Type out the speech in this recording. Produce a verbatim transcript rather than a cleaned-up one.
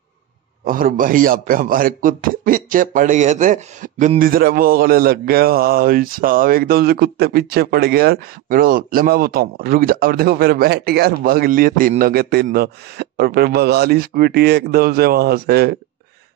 और भाई यहाँ पे हमारे कुत्ते पीछे पड़ गए थे, गंदी तरह भौंकने लग गए। हाँ साहब एकदम से कुत्ते पीछे पड़ गए यार। मेरे ले मैं बताऊँ रुक जा, और देखो फिर बैठ गया और भाग लिए तीनों के तीनों, और फिर भगा ली स्कूटी एकदम से वहां से।